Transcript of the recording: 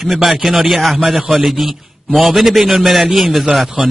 برکناری احمد خالدی، معاون بین المللی این وزارتخانه.